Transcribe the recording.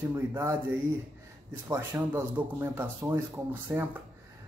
Continuidade aí, despachando as documentações, como sempre.